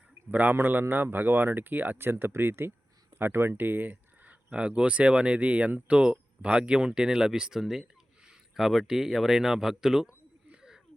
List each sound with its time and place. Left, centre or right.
0.3 s speech: right
2.0 s speech: right
4.5 s speech: right
10.5 s a sound: centre